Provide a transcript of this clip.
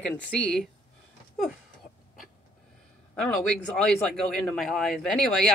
I can see. Whew. I don't know, wigs always like go into my eyes. But anyway, yeah,